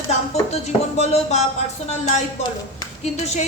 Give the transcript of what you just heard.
দাম্পত্য জীবন বলো বা পার্সোনাল লাইফ বলো, কিন্তু সেই।